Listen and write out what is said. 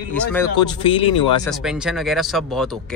इसमें कुछ फील ही नहीं हुआ, सस्पेंशन वगैरह सब बहुत ओके।